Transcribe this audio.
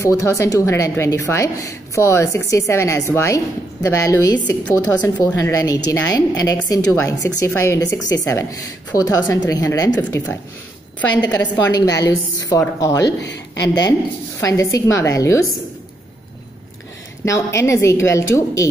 4225. For 67 as y, the value is 4489, and x into y, 65 into 67, 4355. Find the corresponding values for all and then find the sigma values. Now n is equal to